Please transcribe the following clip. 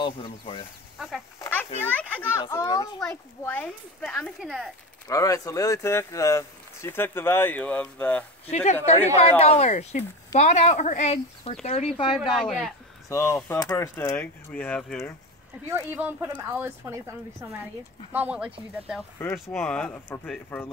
Open them for you. Okay. I feel like I got all like ones, but I'm just gonna. All right, so Lily took the value of the. She took $35. She bought out her eggs for $35. So for the first egg we have here. If you were evil and put them all as 20s, I'm gonna be so mad at you. Mom won't let you do that though. First one for.